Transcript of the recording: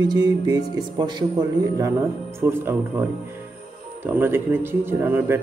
বিজয়ী বেজ স্পর্শ করলে রানার ফোর্স আউট হয়। তো আমরা দেখে নিচ্ছি যে রানার ব্যাট।